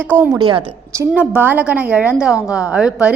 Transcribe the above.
கேட்கவும் முடியாது. சின்ன பாலகனை இழந்து அவங்க.